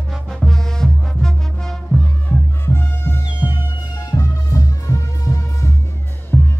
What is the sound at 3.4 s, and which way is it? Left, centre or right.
Music, left.